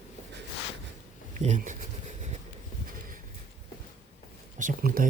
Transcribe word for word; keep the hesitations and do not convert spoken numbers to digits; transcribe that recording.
Yan. Pasok na tayo.